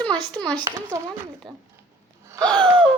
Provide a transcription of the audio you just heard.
Açtım, açtım zaman neden?